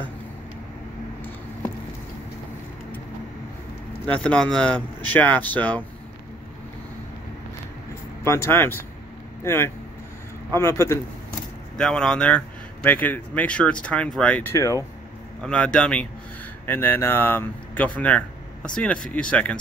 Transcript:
Nothing on the shaft, so fun times. Anyway, I'm gonna put that one on there. Make sure it's timed right too. I'm not a dummy. And then go from there. I'll see you in a few seconds.